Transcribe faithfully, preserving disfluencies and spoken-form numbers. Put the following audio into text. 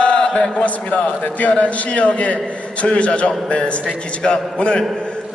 네, 고맙습니다. 네, 뛰어난 실력의 소유자죠. 네, 스트레이키즈가 오늘.